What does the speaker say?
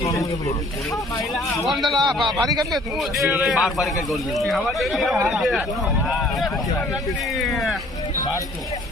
ભારી કેટલી હતી? 12 બાર કઈ ગોલ. 1200.